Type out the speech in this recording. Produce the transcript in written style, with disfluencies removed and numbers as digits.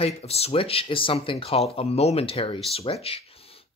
Type of switch is something called a momentary switch.